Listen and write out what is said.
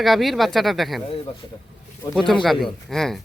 গাভীর বাচ্চাটা দেখেন। এই বাচ্চাটা। প্রথম গাভী, হ্যাঁ।